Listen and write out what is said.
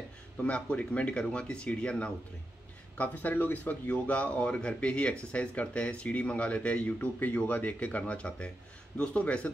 तो मैं आपको रिकमेंड करूंगा कि सीढ़ियाँ ना उतरें। काफ़ी सारे लोग इस वक्त योगा और घर पे ही एक्सरसाइज करते हैं, सीढ़ी मंगा लेते हैं, यूट्यूब पे योगा देख के करना चाहते हैं। दोस्तों वैसे